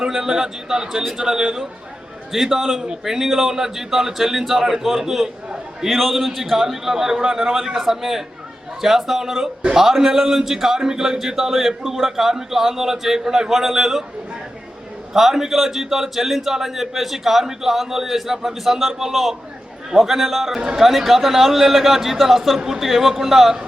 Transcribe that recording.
4 నెలలుగా జీతాలు చెల్లించడం లేదు. జీతాలు పెండింగ్లో ఉన్న జీతాలు చెల్లించాలని కోరుతూ ఈ రోజు నుంచి కార్మికులందరూ కూడా నిరవధిక సమ్మె చేస్తా ఉన్నారు. 6 నెలల నుంచి కార్మికులకు జీతాలు ఎప్పుడు కూడా కార్మికులు ఆందోళన చేయకుండా ఇవ్వడం లేదు. కార్మికుల జీతాలు చెల్లించాలని చెప్పేసి కార్మికులు ఆందోళన చేసిన ప్రతి సందర్భంలో ఒక నెల, కానీ గత 4 నెలలుగా జీతాలు అస్సలు పూర్తిగా ఇవ్వకుండా.